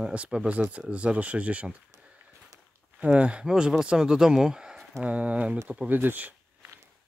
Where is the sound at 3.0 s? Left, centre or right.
Centre.